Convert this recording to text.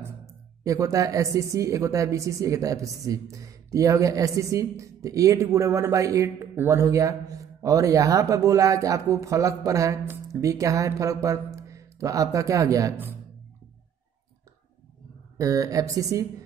एक होता है SCC, एक होता है BCC, एक होता है FCC। तो यह हो गया SCC, तो 8 गुणे 1/8 1 हो गया। और यहाँ पर बोला है कि आपको फलक पर है, बी क्या है फलक पर, तो आपका क्या हो गया FCC।